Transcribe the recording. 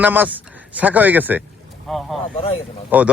না মাছ শাখা হয়ে গেছে। ও।